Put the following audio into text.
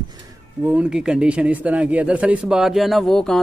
वो उनकी कंडीशन इस तरह की है। दरअसल इस बार जो है ना वो कहाँ।